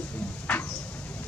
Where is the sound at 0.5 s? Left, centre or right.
Centre.